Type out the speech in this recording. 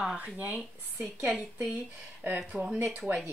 En rien ses qualités pour nettoyer.